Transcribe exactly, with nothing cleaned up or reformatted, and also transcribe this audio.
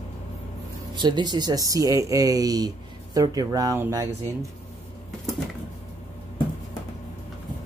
So this is a C A A thirty round magazine.